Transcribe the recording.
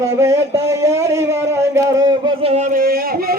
வேட்டையாடி வராங்க கருப்பசாமி.